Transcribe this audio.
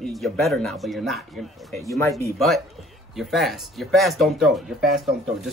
You're better now, but you're not. You're okay. You might be, but you're fast. You're fast. Don't throw it. You're fast. Don't throw it. Just.